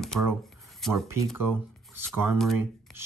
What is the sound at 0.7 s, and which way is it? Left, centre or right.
Speech, centre.